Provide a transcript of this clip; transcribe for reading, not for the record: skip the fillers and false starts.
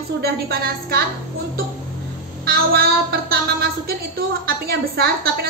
Sudah dipanaskan. Untuk awal pertama masukin itu apinya besar, tapi